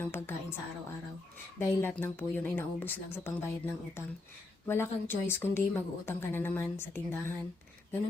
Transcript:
Ng pagkain sa araw-araw. Dahil lahat ng po yun ay naubos lang sa pangbayad ng utang. Wala kang choice kundi mag-uutang ka na naman sa tindahan. Ganun.